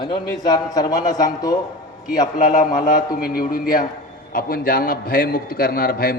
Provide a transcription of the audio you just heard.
म्हणून मी सर्वांना सांगतो की आपल्याला मला तुम्ही निवडून द्या, आपण जालना भयमुक्त करणार, भय.